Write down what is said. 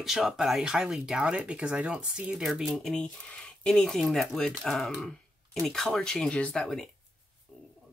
Show up, but I highly doubt it because I don't see there being anything that would, any color changes that would